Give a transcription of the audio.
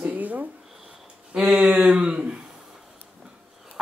Sì.